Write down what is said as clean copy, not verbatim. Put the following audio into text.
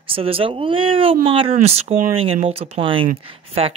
So there's a little modern scoring and multiplying factor.